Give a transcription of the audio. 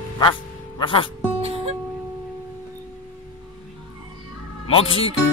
Waf, waf, waf. Mopsik.